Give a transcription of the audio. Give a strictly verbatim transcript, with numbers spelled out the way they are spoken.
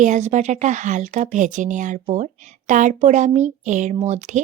পেঁয়াজ বাটাটা হালকা ভেজে নেওয়ার পর তারপর আমি এর মধ্যে।